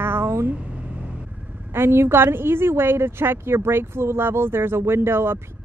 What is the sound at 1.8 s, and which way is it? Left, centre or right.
A woman's voice, right.